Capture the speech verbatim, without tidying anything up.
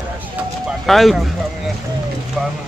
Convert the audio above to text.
Hai.